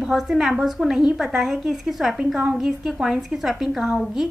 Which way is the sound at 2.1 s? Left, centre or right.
Centre.